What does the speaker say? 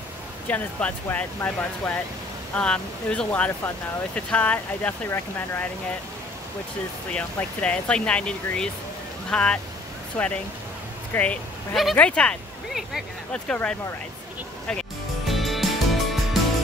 Jenna's butt's wet, my butt's wet. It was a lot of fun though. If it's hot, I definitely recommend riding it, which is, you know, like today. It's like 90 degrees. I'm hot, sweating. It's great. We're having a great time. Let's go ride more rides. Okay.